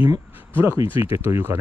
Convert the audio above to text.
部落についてというかね。